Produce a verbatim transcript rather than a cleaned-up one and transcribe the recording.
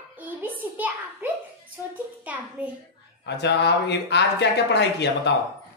A B C D अपने छोटी किताब में। अच्छा, आप आज क्या क्या पढ़ाई किया बताओ?